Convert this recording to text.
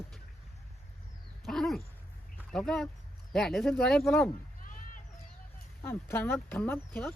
તાણે તો કે હેડે છે જોડે પેલો આમ થમક થમક થમક.